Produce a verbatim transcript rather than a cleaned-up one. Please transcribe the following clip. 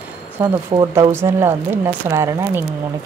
So அந்த four தௌசண்டில் வந்து என்ன சொன்னாருன்னா, நீங்கள் உனக்கு.